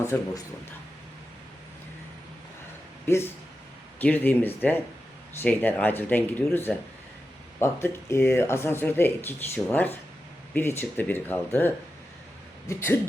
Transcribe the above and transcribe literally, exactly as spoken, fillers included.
Asansör boşluğunda. Biz girdiğimizde şeyden, acilden giriyoruz ya. Baktık e, asansörde iki kişi var. Biri çıktı, biri kaldı. Bütün